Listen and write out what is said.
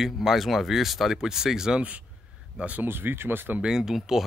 Mais uma vez, tá? Depois de 6 anos, nós somos vítimas também de um tornado.